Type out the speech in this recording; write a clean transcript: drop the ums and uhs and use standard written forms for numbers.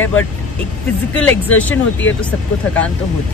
But एक physical exertion होती है तो सबको थकान तो होती।